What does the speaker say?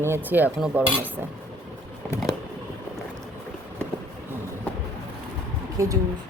নিয়েছি, এখনও গরম আছে। খেজুর।